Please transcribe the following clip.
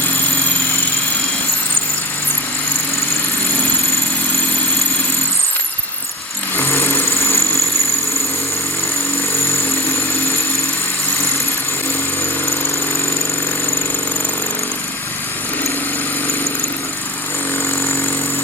(no speech)